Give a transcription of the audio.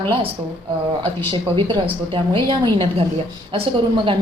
असतो, अतिशय पवित्र असतो, त्यामुळे या महिन्यात घालूया. असं करून मग आम्ही.